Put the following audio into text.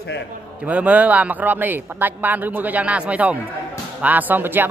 ចាំមើលមើលបាទ មកគ្រាប់នេះផ្ដាច់បានឬមួយក៏យ៉ាងណាស្មីធំ? បាទ សូមបញ្ជាក់។